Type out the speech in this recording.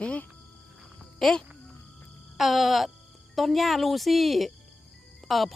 เอ๊ะ ต้นหญ้าลูซี่